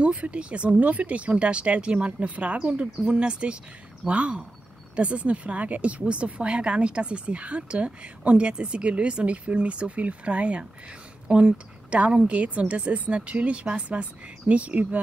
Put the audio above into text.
Nur für dich ist und nur für dich. Und da stellt jemand eine Frage und du wunderst dich, wow, das ist eine Frage, ich wusste vorher gar nicht, dass ich sie hatte und jetzt ist sie gelöst und ich fühle mich so viel freier. Und darum geht's und das ist natürlich was, was nicht über